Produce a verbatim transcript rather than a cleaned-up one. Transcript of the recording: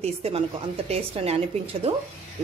తీస్తే మనకు అంత టేస్ట్ అని అనిపించదు.